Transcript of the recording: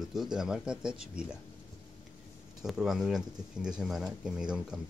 Bluetooth de la marca TechVilla. He estado probando durante este fin de semana que me he ido a un camping.